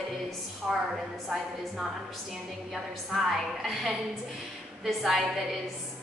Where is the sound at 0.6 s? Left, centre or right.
Centre.